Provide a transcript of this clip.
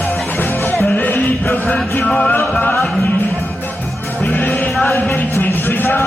Tej piosenki morał taki, by najwięcej życia.